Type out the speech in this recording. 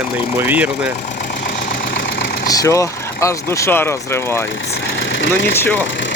Неймовірне, що аж душа розривається. Ну нічого.